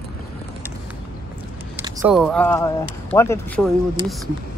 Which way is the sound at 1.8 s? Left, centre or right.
Centre.